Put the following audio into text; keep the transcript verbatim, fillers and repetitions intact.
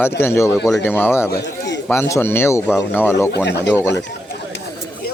વાત કરીને જો ભાઈ, ક્વોલિટીમાં આવે ભાઈ, પાંચસો નેવું ભાવ નવા લોકવનનો. જો ક્વોલિટી.